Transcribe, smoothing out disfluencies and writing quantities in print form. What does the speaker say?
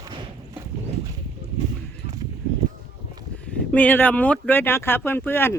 มีละมุดด้วยนะคะเพื่อนๆ